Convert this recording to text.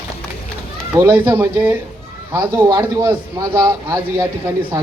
बोलायचं म्हणजे हा जो वाढदिवस माझा आज या ठिकाणी.